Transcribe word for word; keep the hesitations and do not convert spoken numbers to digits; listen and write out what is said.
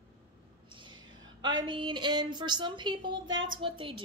I mean, and for some people, that's what they do.